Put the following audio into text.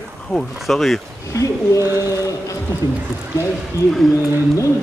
Oh, sorry. 4:58 Uhr, gleich 4:59 Uhr.